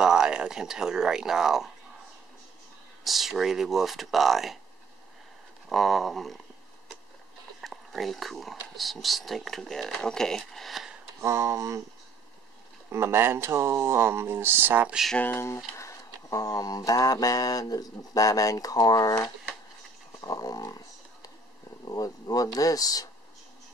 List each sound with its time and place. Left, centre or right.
0.0 s speech: centre
3.0 s speech: centre
5.7 s speech: centre
7.6 s speech: centre
11.1 s speech: right
12.9 s speech: right
15.1 s speech: left
15.8 s mantra: left
20.2 s a sound: left
21.8 s mantra: left